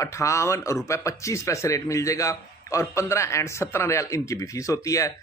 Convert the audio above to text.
58 रुपये 25 पैसे रेट मिल जाएगा और 15 एंड 17 रियाल इनकी भी फीस होती है।